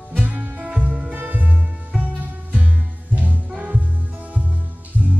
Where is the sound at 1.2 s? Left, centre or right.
Right.